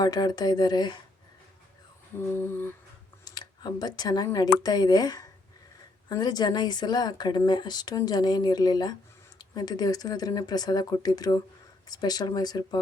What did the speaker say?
ಆಟ ಆಡ್ತಾ ಇದ್ದಾರೆ. ಹಬ್ಬ ಚೆನ್ನಾಗಿ ನಡೀತಾ ಇದೆ. ಅಂದರೆ ಜನ ಈ ಸಲ ಕಡಿಮೆ, ಅಷ್ಟೊಂದು ಜನ ಏನಿರಲಿಲ್ಲ. ಮತ್ತು ದೇವಸ್ಥಾನದ ಹತ್ರನೇ ಪ್ರಸಾದ ಕೊಟ್ಟಿದ್ದರು, ಸ್ಪೆಷಲ್ ಮೈಸೂರು ಪಾಕ್.